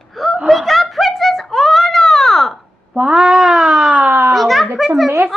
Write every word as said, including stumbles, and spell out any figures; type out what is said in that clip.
We got Princess Anna! Wow! We got That's Princess amazing.